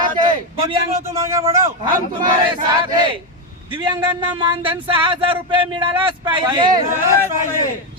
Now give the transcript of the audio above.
दिव्यांग तुम आगे बढ़ो. हम तुम्हारे साथ है. दिव्यांगांना मानधन 6000 रुपये मिळालाच पाहिजे.